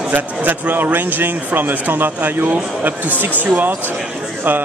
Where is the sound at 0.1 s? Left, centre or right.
Right.